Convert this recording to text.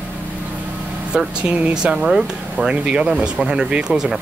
13 Nissan Rogue or any of the other almost 100 vehicles in our